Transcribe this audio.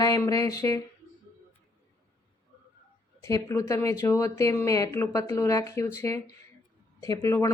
મુલાયમ રહેશે. થેપલું તમે જુઓ તેમ મેં એટલું પતલું રાખ્યું છે. થેપલું પણ.